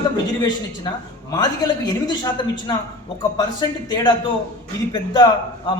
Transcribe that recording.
Reservation ఇచ్చిన, మాదిగలకు 8% ఇచ్చిన 1% తేడాతో ఇది పెద్ద.